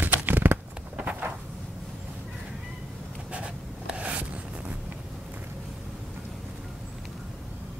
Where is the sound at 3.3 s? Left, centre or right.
Right.